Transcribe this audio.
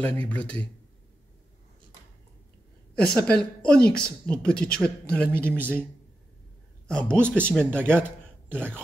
La nuit bleutée. Elle s'appelle Onyx, notre petite chouette de la nuit des musées. Un beau spécimen d'agate de la